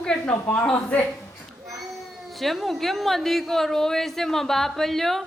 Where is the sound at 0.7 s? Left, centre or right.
Left.